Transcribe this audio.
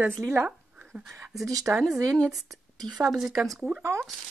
Das Lila. Also die Steine sehen jetzt, die Farbe sieht ganz gut aus.